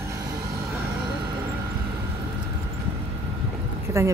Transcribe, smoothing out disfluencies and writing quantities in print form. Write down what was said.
Kita.